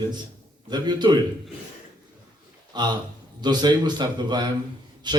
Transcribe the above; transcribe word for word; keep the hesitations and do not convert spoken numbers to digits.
Więc debiutuję. A do Sejmu startowałem.